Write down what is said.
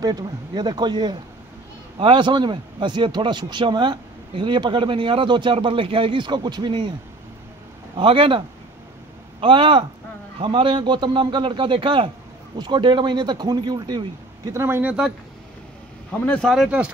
पेट में, ये देखो, ये है, आया समझ में? बस ये थोड़ा सूक्ष्म है इसलिए पकड़ में नहीं आ रहा, 2-4 बार लेके आएगी, इसको कुछ भी नहीं है। आ गए ना? आया। हमारे यहाँ गौतम नाम का लड़का देखा है, उसको 1.5 महीने तक खून की उल्टी हुई। कितने महीने तक? हमने सारे टेस्ट।